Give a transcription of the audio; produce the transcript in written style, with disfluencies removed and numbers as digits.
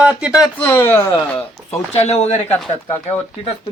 तिथंच शौचालय वगैरे करतात का किंवा तिथंच?